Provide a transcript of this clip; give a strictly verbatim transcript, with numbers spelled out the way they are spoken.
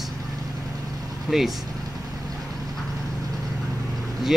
Please.